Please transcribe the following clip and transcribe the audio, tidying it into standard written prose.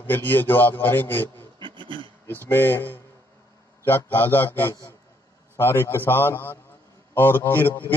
के लिए जो आप करेंगे, इसमें चक हाजा के सारे किसान और इर्द।